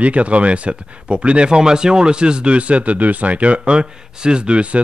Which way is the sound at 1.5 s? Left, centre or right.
Centre.